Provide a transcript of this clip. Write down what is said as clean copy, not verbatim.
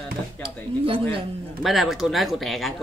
Đến cho tiền cho con ha. Mới đây cô nói cô tè ra.